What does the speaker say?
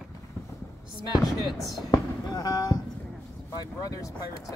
Smash Hits by Brothers Pirates.